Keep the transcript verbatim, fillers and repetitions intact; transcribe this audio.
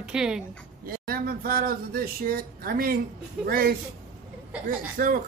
King. Yeah, seven photos of this shit. I mean, race. So.